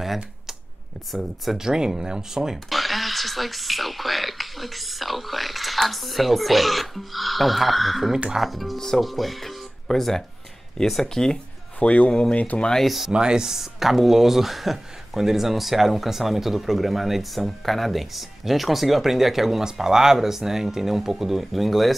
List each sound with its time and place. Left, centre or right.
0.0 s a sound: centre
1.1 s speech: centre
1.6 s speech: centre
2.7 s speech: centre
8.7 s speech: centre
9.0 s speech: centre
11.8 s speech: left
12.1 s speech: left
12.7 s speech: centre
13.1 s speech: centre